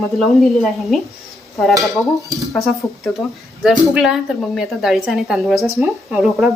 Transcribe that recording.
मध्ये लावून दिलेला आहे मी. तर आता बघू कसा फुगतो तो. जर फुगला तर मग मी आता डाळीचा आणि तांदूळाचाच मग ढोकळा.